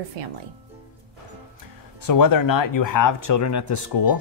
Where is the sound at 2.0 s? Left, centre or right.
Left.